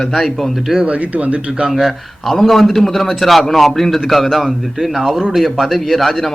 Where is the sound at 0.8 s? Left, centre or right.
Right.